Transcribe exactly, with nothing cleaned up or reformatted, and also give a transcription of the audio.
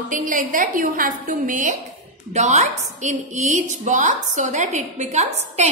Counting like that, you have to make dots in each box so that it becomes ten.